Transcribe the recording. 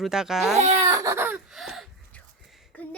루다가. 근데.